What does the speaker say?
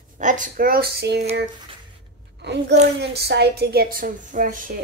That's gross, Senior. I'm going inside to get some fresh air.